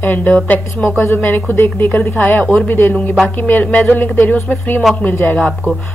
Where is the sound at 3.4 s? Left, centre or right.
Left.